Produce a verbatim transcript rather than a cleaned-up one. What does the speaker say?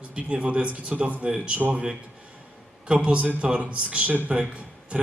Zbigniew Wodecki, cudowny człowiek, kompozytor, skrzypek,